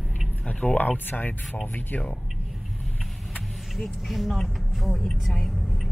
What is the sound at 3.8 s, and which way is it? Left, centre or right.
Speech, centre.